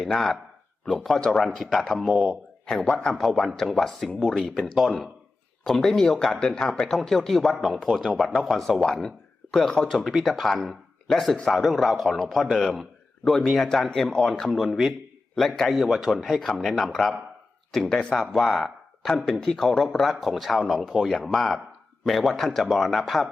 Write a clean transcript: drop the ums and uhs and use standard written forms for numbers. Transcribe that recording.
นาทหลวงพ่อจรัญทิตาธรรมโม แห่งวัดอัมพวันจังหวัดสิงห์บุรีเป็นต้น ผมได้มีโอกาสเดินทางไปท่องเที่ยวที่วัดหนองโพจังหวัดนครสวรรค์เพื่อเข้าชมพิพิธภัณฑ์ และศึกษาเรื่องราวของหลวงพ่อเดิม โดยมีอาจารย์เอ็มออนคำนวณวิทย์และไกด์เยาวชนให้คำแนะนำครับ จึงได้ทราบว่าท่านเป็นที่เคารพรักของชาวหนองโพอย่างมาก แม้ว่าท่านจะมรณภาพ